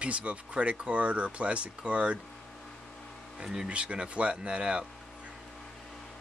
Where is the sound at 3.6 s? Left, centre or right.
Right.